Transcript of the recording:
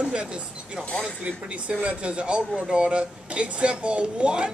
That is, honestly pretty similar to the old world order, except for one.